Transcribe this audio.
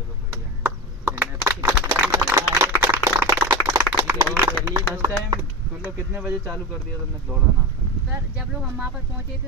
चलो बढ़िया। First time मतलब कितने बजे चालू कर दिया तुमने दौड़ाना? सर जब लोग हम वहाँ पर पहुँचे थे।